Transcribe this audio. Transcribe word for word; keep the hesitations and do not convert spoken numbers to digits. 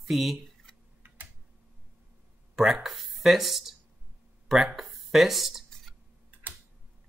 Fee. Breakfast, breakfast.